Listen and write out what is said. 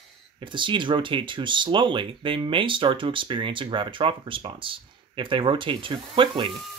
If the seeds rotate too slowly, they may start to experience a gravitropic response. If they rotate too quickly,